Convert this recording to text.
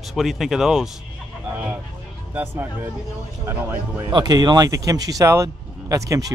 What do you think of those? That's not good. I don't like the way. Okay, you don't like the kimchi salad? Mm-hmm. That's kimchi.